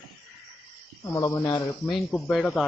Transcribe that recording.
നമ്മളെ മുനാര മെയിൻ കുബ്ബയുടെ താഴെ.